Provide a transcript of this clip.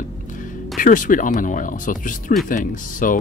Pure sweet almond oil. So just three things. So